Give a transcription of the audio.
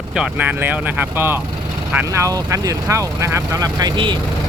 จอดนานแล้วนะครับ ก็ผันเอาคันอื่นเข้านะครับสำหรับใครที่